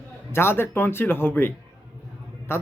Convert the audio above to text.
যাদের টনসিল হবে।